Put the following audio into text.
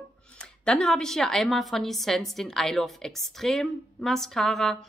Dann habe ich hier einmal von Essence den I Love Extreme Mascara.